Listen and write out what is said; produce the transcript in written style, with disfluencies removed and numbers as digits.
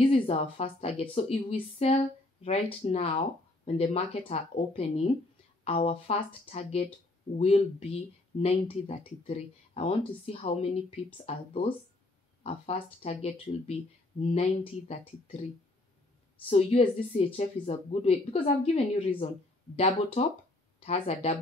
This is our first target. So if we sell right now, when the market are opening, our first target will be 90.33. I want to see how many pips are those. Our first target will be 90.33. So USDCHF is a good way because I've given you reason. Double top, it has a double.